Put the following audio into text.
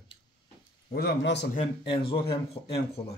Hocam nasıl hem en zor hem en kolay?